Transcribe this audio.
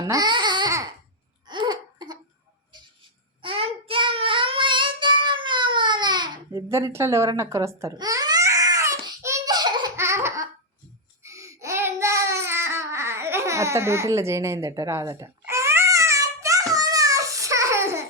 అన్న. ఇద్దరు ఇట్లా ఎవరన్నా ఒక్కరు వస్తారు. అత్త డ్యూటీలో జాయిన్ అయిందట, రాదట.